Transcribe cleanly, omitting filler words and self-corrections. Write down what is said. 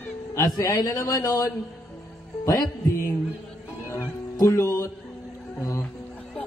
At si Ayla naman noon, payat din, kulot. Oh.